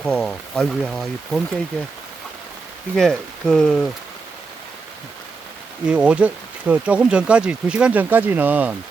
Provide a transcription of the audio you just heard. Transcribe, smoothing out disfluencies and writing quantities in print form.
아이고야, 이 번개 이게 이 오전, 조금 전까지, 2시간 전까지는.